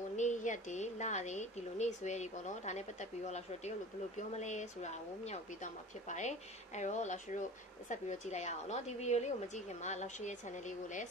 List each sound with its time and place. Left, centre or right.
0.1 s speech: left